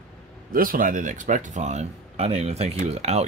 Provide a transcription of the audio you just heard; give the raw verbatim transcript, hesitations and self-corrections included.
This one I didn't expect to find. I didn't even think he was out.